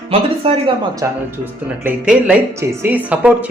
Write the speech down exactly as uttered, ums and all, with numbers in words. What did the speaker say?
మొదటిసారిగా మా ఛానల్ చూస్తున్నట్లయితే లైక్ చేసి సపోర్ట్.